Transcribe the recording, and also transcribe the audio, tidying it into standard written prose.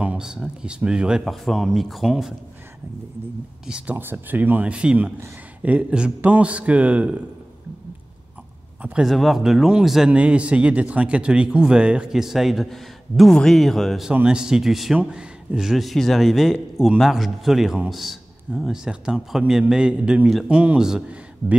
Hein, qui se mesurait parfois en microns, enfin, des distances absolument infimes. Et je pense que, après avoir de longues années essayé d'être un catholique ouvert, qui essaye d'ouvrir son institution, je suis arrivé aux marges de tolérance. Un certain 1er mai 2011,